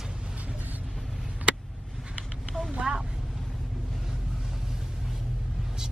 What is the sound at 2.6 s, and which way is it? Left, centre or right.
Vehicle, centre.